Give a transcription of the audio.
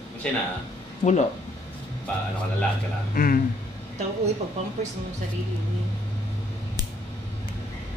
Kasi na, Wala. Pa ano ka lalag ka lang. Mm. Tao, uy, pag-pampers mo sarili, uy.